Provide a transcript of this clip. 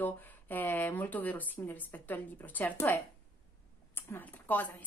Molto verosimile rispetto al libro. Certo è un'altra cosa, nel